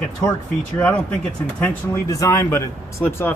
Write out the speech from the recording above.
A torque feature. I don't think it's intentionally designed, but it slips off.